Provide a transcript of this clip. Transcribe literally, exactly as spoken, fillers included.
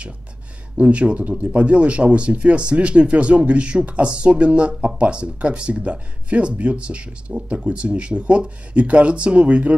Черт. Ну ничего ты тут не поделаешь. А восемь ферзь. С лишним ферзем Грищук особенно опасен, как всегда. Ферзь бьет цэ шесть. Вот такой циничный ход. И кажется, мы выигрываем.